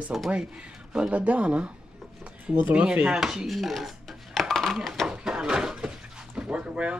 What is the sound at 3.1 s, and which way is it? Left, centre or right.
Chopping, centre.